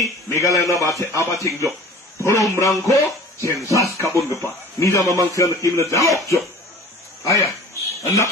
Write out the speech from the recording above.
Meghalayana a·bachengjok. Toromrangko census ka·bongipa. Mija mamang chinga nikemina jalokjok. Aia.